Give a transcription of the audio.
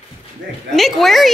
Nick, where are